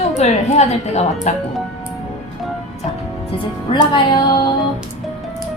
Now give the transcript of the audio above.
을 해야 될 때가 왔다고. 자, 제제 올라가요.